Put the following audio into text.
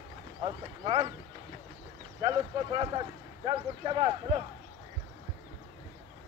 और खान चल उसको थोड़ा सा चल, गुड शाबाश, चलो।